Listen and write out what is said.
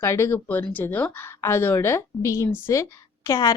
கடுகு பொரிஞ்சதும் அதோட பீன்ஸு, கேரட்.